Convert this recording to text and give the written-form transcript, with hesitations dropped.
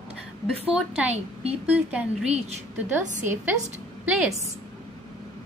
Before time, people can reach to the safest place.